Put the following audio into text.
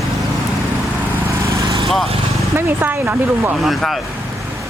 ก็ ไม่มีไส้เนาะที่ลุงบอกเนาะ ใช่